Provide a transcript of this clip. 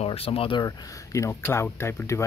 or some other, cloud type of device.